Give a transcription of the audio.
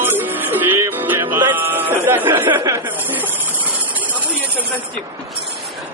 И в небо. Охуеть, как достиг.